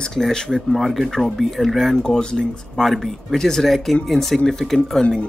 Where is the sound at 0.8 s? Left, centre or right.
Centre.